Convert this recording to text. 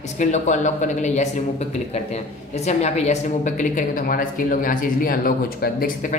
Screen lock को unlock करने के लिए येस रिमूव पे क्लिक करते हैं। जैसे हम यहाँ पे येस रिमूव पे क्लिक करेंगे तो हमारा स्क्रीन लॉक यहाँ से इजीली अनलॉक हो चुका है। देख सकते हैं।